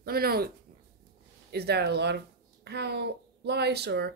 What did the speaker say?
Let me know, is that a lot of how lice or